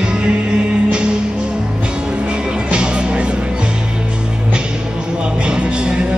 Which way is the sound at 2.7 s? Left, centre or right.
Right.